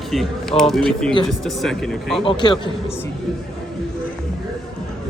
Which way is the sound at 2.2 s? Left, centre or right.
Centre.